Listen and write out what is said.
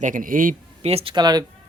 দেখেন এই পেস্ট কালারের।